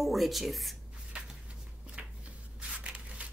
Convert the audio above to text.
Riches.